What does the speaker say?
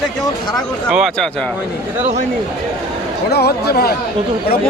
ও আচ্ছা আচ্ছা। ওটা হচ্ছে ভাই।